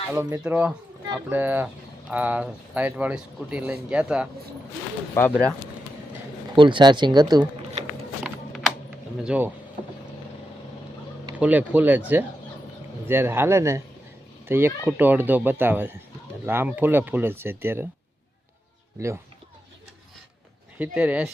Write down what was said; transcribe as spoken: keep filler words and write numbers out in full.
હાલો મિત્રો, આપણે આ લાઇટવાળી સ્કૂટી લઈને ગયા હતા બાબરા. ફૂલ ચાર્જિંગ હતું. તમે જુઓ, ફૂલે ફૂલે જ છે. જ્યારે હાલે ને તો એક ખૂટો અડધો બતાવે છે, એટલે આમ ફૂલે ફૂલે જ છે અત્યારે. લ્યો, સિત્તેર એંસી.